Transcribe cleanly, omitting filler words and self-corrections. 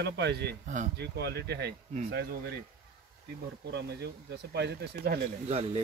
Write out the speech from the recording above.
पाहिजे जी क्वालिटी आहे, साईज वगैरे ती भरपूर आहे, म्हणजे जसं पाहिजे तसे झालेलं आहे. झालेले.